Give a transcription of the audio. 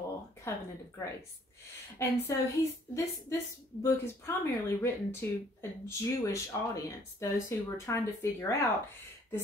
Covenant of grace. And so this book is primarily written to a Jewish audience, those who were trying to figure out the